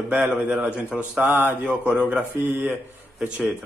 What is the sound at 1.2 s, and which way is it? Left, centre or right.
Speech, right.